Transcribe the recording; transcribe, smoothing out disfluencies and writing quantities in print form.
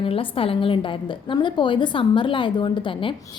സ്ഥലങ്ങളുണ്ടായിരുന്നത്. നമ്മൾ പോയത് സമ്മറിലായതുകൊണ്ട് തന്നെ.